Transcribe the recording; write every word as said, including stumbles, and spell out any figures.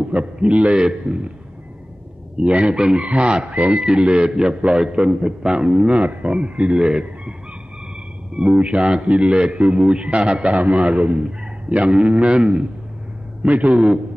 กับกิเลส อย่าให้เป็นทาสของกิเลสอย่าปล่อยตนไปตามอำนาจของกิเลส บูชากิเลสคือบูชากามารมณ์อย่างนั้น ไม่ถูก